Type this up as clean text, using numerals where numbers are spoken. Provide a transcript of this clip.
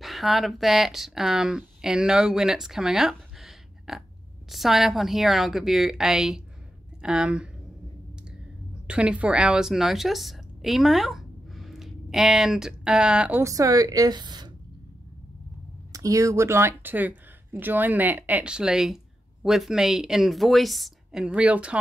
part of that and know when it's coming up, sign up on here and I'll give you a 24 hours notice email. And also, if you would like to join that actually with me in voice, in real time.